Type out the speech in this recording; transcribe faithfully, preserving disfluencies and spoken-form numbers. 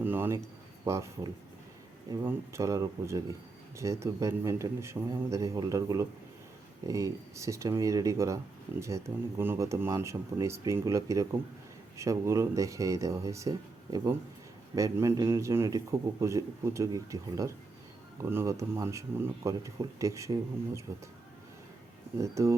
অনেক পাওয়ারফুল এবং চলার উপযোগী। যেহেতু ব্যাডমিন্টনের সময় আমাদের এই হোল্ডারগুলো এই সিস্টেমেই রেডি করা, যেহেতু অনেক গুণগত মান সম্পন্ন, স্প্রিংগুলো কীরকম সবগুলো দেখিয়ে দেওয়া হয়েছে এবং ব্যাডমিন্টনের জন্য এটি খুব উপযোগী একটি হোল্ডার, গুণগত মানসম্পন্ন, কোয়ালিটিফুল, টেকসই এবং মজবুত। যেহেতু।